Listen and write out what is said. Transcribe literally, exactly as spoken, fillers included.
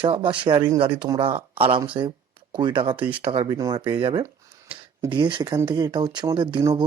বা শেয়ারিং গাড়ি তোমরা আরামসে কুড়ি টাকা তিরিশ টাকার বিনিময়ে পেয়ে যাবে। দিয়ে সেখান থেকে এটা হচ্ছে আমাদের দীনবন্ধু।